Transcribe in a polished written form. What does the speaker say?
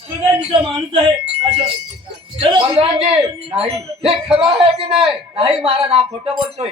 प्रधानजीचा माणूस आहे राजा. खरं. प्रधानजी. नाही. हे खरं आहे की नाही? नाही महाराज, हा खोटं बोलतोय.